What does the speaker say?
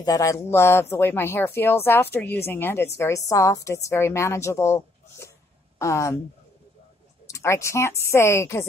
That I love the way my hair feels after using it. It's very soft. It's very manageable. I can't say, because